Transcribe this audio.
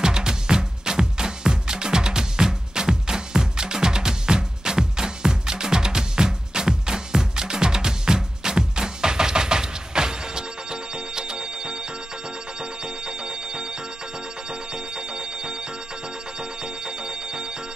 (no speech)